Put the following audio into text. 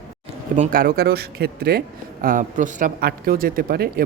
এবং কারো কারো ক্ষেত্রে প্রস্রাব আটকেও যেতে পারে।